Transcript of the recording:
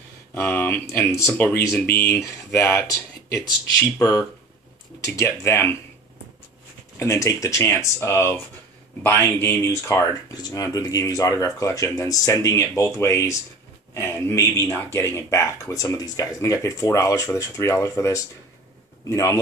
And the simple reason being that it's cheaper to get them and then take the chance of buying a game used card, because I'm doing the game used autograph collection, and then sending it both ways and maybe not getting it back with some of these guys. I think I paid $4 for this or $3 for this. You know, I'm